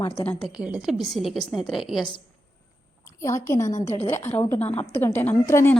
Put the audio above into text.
ಮಾಡ್ತೇನೆ ಅಂತ ಕೇಳಿದರೆ ಬಿಸಿಲಿಗೆ ಸ್ನೇಹಿತರೆ. ಎಸ್, ಯಾಕೆ ನಾನು ಅಂತ ಹೇಳಿದರೆ ಅರೌಂಡ್ ನಾನು 10 ಗಂಟೆ ನಂತರನೇ.